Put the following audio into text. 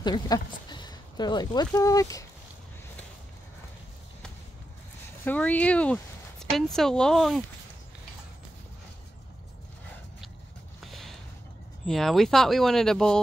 Other guys, they're like, what the heck? Who are you? It's been so long. Yeah, we thought we wanted a bull.